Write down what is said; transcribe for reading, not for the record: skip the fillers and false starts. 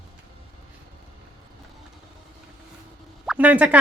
นางจะกล